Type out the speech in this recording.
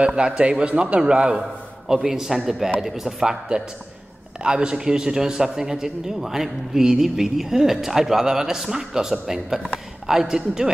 That day was not the row or being sent to bed, it was the fact that I was accused of doing something I didn't do, and it really, really hurt. I'd rather have had a smack or something, but I didn't do it.